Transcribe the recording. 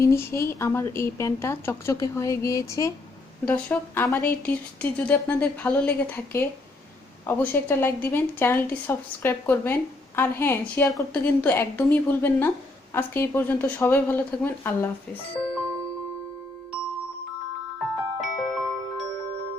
জিনিসেই আমার এই প্যানটা চকচকে হয়ে গিয়েছে। দর্শক, আমার এই টিপসটি যদি আপনাদের ভালো লেগে থাকে অবশ্যই একটা লাইক দিবেন, চ্যানেলটি সাবস্ক্রাইব করবেন, আর হ্যাঁ, শেয়ার করতে কিন্তু একদমই ভুলবেন না। আজকে এই পর্যন্ত, সবাই ভালো থাকবেন, আল্লাহ হাফেজ।